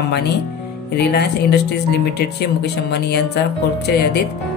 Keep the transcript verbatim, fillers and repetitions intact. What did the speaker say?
Ambani. Reliance industries लिमिटेडचे मुकेश अंबानी यांचा फोर्ब्सच्या यादीत.